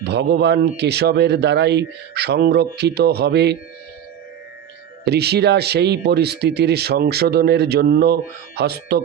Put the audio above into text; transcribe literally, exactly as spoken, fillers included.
ভগবান কেশবের দ্বারাই সংরক্ষিত হবে। ঋষিরা সেই পরিস্থিতির সংশোধনের জন্য হস্ত।